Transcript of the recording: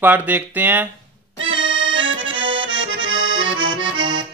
Part देखते हैं।